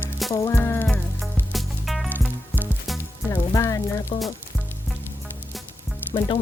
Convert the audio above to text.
เพราะว่า หลังบ้านนะก็ มันต้อง